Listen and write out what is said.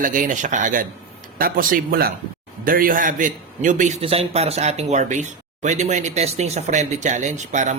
Lagay na siya kaagad. Tapos save mo lang. There you have it. New base design para sa ating warbase. Pwede mo yan i-testing sa friendly challenge para